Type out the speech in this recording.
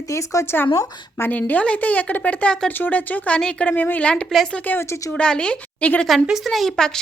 తీసుకొచ్చాము. మన ఇండియాలో అయితే ఎక్కడ పెడితే అక్కడ చూడొచ్చు, కానీ ఇక్కడ మేము ఇలాంటి ప్లేస్లకే వచ్చి చూడాలి. ఇక్కడ కనిపిస్తున్న ఈ పక్షి.